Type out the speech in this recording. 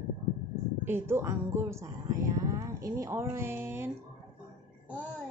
Itu anggur sayang. Ini orange. Oh.